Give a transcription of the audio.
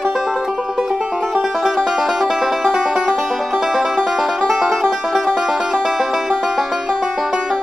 (no speech)